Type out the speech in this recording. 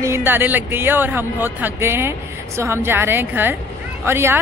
नींद आने लग गई है और हम बहुत थक गए हैं, सो हम जा रहे हैं घर। और यार।